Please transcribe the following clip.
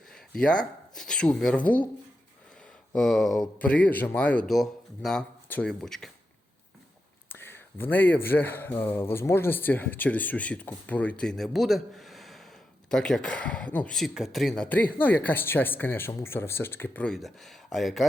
Я всю мерву прижимаю до дна цієї бочки. В неї вже можливості через цю сітку пройти не буде. Так як, ну, сітка 3 на 3, ну, якась часть, звісно, мусора все ж таки пройде, а якась.